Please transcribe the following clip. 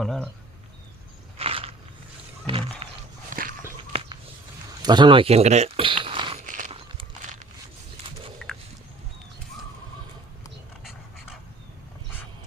แล้วนะ เอาทั้งน้อยเขียนก็ได้